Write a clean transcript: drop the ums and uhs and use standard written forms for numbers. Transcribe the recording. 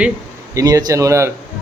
ইনি হচ্ছেন ওনার।